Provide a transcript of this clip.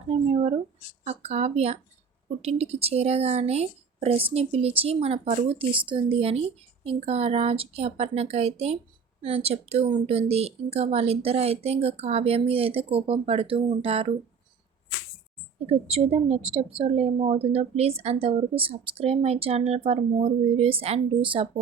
ఎవరు? ఆ కావ్య పుట్టింటికి చేరగానే ప్రెస్ని పిలిచి మన పరువు తీస్తుంది అని ఇంకా రాజుకి అపర్ణకైతే చెప్తూ ఉంటుంది. ఇంకా వాళ్ళిద్దరు అయితే ఇంకా కావ్య మీద అయితే కోపం పడుతూ ఉంటారు. ఇక చూద్దాం నెక్స్ట్ ఎపిసోడ్లో ఏమవుతుందో. ప్లీజ్ అంతవరకు subscribe my channel for more videos and do support.